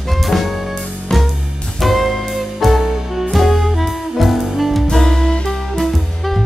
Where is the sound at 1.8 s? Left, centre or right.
Centre.